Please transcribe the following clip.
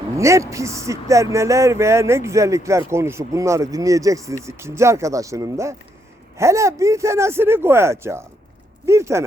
Ne pislikler neler veya ne güzellikler konuşup bunları dinleyeceksiniz ikinci arkadaşının da. Hele bir tanesini koyacağım. Bir tane.